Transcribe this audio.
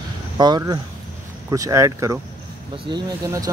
और कुछ ऐड करो। बस यही मैं कहना।